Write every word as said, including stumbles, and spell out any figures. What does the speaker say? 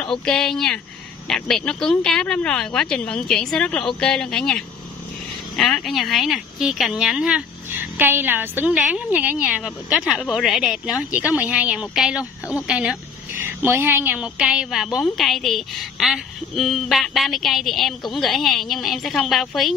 Ok nha. Đặc biệt nó cứng cáp lắm rồi, quá trình vận chuyển sẽ rất là ok luôn cả nhà. Đó, cả nhà thấy nè, chi cành nhánh ha. Cây là xứng đáng lắm nha cả nhà, và kết hợp với bộ rễ đẹp nữa, chỉ có mười hai ngàn một cây luôn, thử một cây nữa. mười hai ngàn một cây và bốn cây thì à, ba mươi cây thì em cũng gửi hàng nhưng mà em sẽ không bao phí.